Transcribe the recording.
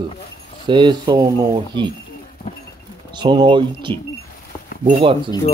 清掃の日。その1、5月に。